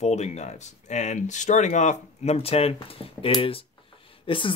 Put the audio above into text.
Folding knives. And starting off, number 10 is, this is